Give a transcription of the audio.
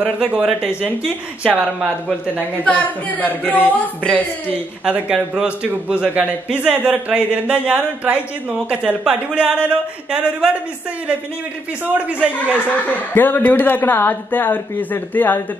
ഓരോരുത്തർക്ക് ഓരോ ടേസ്റ്റ്. എനിക്ക് ഷവർമ്മ, അതുപോലെ തന്നെ അങ്ങനത്തെ ബർഗർ, ബ്രസ്റ്റ്, അതൊക്കെയാണ്, ബ്രോസ്റ്റ് കുബൂസ് ഒക്കെയാണ്. പിസ ഇതുവരെ ട്രൈ ചെയ്തില്ല. എന്താ ഞാനും ട്രൈ ചെയ്ത് നോക്കാം, ചിലപ്പോൾ അടിപൊളിയാണല്ലോ. ഞാൻ ഒരുപാട് മിസ് ചെയ്യില്ലേ, പിന്നെ ഈ വീട്ടിൽ പിസോട് പിസ ആക്കി ഗൈസ്. ഓക്കെ, duty താക്കണ ആദ്യത്തെ ആ ഒരു പീസ് എടുത്ത് ആദ്യത്തെ.